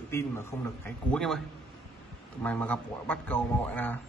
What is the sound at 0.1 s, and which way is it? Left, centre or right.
A man's voice, centre.